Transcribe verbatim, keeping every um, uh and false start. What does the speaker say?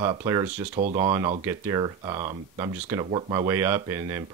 Uh, players, just hold on. I'll get there. Um, I'm just gonna work my way up and then.